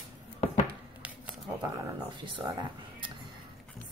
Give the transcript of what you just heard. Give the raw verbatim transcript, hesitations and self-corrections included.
So hold on, I don't know if you saw that.